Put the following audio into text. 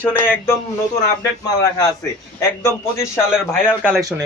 পিছনে একদম নতুন আপডেট মাল রাখা আছে, একদম 25 সালের ভাইরাল কালেকশন।